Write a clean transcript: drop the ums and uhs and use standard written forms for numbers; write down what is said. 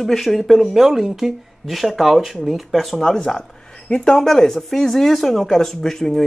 Substituído pelo meu link de checkout, um link personalizado. Então, beleza, fiz isso, eu não quero substituir nenhum.